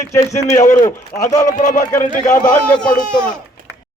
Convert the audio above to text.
చేసింది ఎవరు? ఆదాల ప్రభాకర్ రెడ్డి కాదా అని చెప్పి అడుగుతున్నా.